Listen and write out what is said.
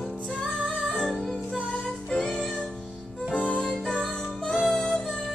Sometimes I feel like a mother.